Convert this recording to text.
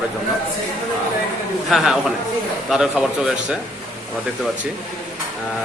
জন্য। হ্যাঁ হ্যাঁ, ওখানে তাদের খাবার চলে এসছে, আমরা দেখতে পাচ্ছি।